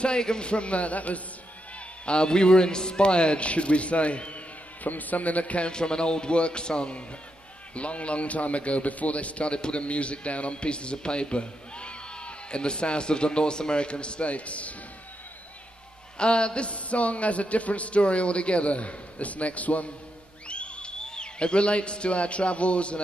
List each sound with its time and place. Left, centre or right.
0.0 s a man's voice: left
2.0 s a man's voice: left
4.8 s a man's voice: left
5.7 s a man's voice: left
7.7 s a man's voice: left
16.2 s a man's voice: left
20.4 s music: left
21.0 s a man's voice: left